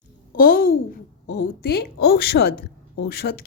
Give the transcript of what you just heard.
ঔ, ঔতে ঔষধ, ঔষধ।